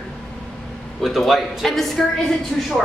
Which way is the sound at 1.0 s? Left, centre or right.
Centre.